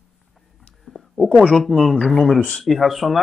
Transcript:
O conjunto de números irracionais.